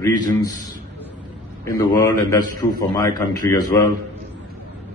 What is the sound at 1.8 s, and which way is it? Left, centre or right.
A man's voice, centre.